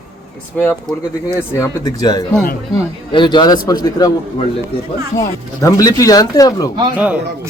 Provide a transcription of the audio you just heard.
इसमें आप खोल के देखेंगे, यहाँ पे दिख जाएगा। ये जो ज्यादा स्पष्ट दिख रहा है वो पढ़ लेते हैं अपन। धम्मलिपि जानते हैं आप लोग?